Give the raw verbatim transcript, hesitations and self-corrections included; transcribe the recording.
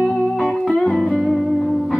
(no speech)